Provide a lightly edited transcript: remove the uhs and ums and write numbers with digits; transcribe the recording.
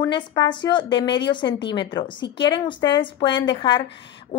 Un espacio de medio centímetro. Si quieren, ustedes pueden dejar